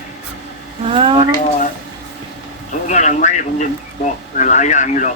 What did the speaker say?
เอา แล้วก็โทรมาหลังไมค์ ผมจะบอกหลายๆ อย่างอยู่ดอก